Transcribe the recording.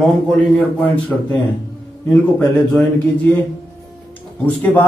Non collinear points करते हैं, इनको पहले ज्वाइन कीजिए। उसके बाद।